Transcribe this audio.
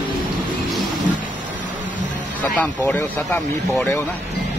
สตามพอแล้วสตามมีพอแล้วนะ